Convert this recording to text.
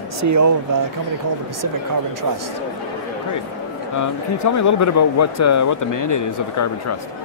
CEO of a company called the Pacific Carbon Trust. Great. Can you tell me a little bit about what the mandate is of the Carbon Trust?